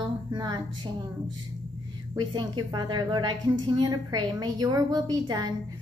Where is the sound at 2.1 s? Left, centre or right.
Centre.